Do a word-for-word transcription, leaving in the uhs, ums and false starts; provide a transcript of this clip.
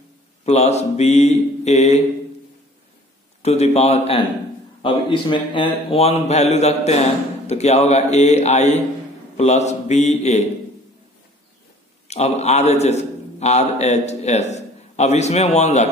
plus b a to the power n. अब इसमें N one value रखते हैं तो क्या होगा, a i plus b a. अब R H S R H S अब इसमें वन रख।